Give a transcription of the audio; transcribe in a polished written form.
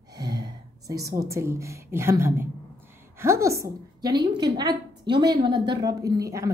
زي صوت الهمهمة. هذا الصوت يعني يمكن قعدت يومين وأنا أتدرب إني أعمل.